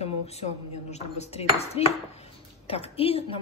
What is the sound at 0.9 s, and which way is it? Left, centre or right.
A woman's voice, left.